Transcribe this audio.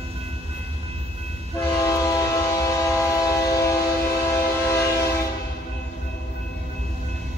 (no speech)